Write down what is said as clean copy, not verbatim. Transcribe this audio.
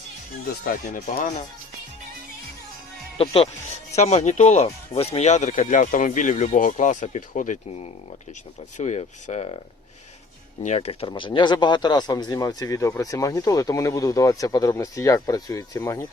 Достатньо непогано. Тобто ця магнітола восьмиядерка для автомобілів любого класу підходить, отлично працює, все, ніяких торможень. Я вже багато раз вам знімав ці відео про ці магнітоли, тому не буду вдаватися в подробності, як працюють ці магнітоли.